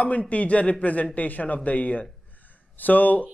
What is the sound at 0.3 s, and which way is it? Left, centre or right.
Speech, left.